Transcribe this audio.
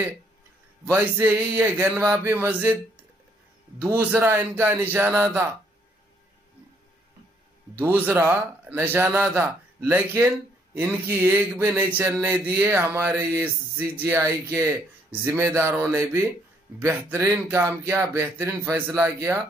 वैसे ही ये ज्ञानवापी मस्जिद दूसरा इनका निशाना था, दूसरा निशाना था, लेकिन इनकी एक भी नहीं चलने दिए। हमारे ये CJI के जिम्मेदारों ने भी बेहतरीन काम किया, बेहतरीन फैसला किया।